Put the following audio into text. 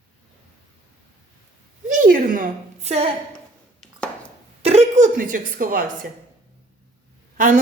Вірно, це трикутничок сховався.